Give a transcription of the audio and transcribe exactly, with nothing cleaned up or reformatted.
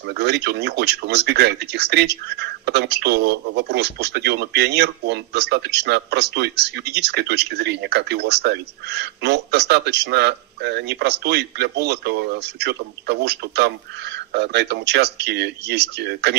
Говорить он не хочет, он избегает этих встреч, потому что вопрос по стадиону «Пионер», он достаточно простой с юридической точки зрения, как его оставить, но достаточно непростой для Болотова с учетом того, что там на этом участке есть коммерческие.